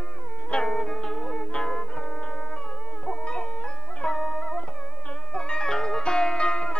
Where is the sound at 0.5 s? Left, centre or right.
Centre.